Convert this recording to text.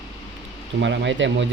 तुम्हाला माहीत आहे मोदी.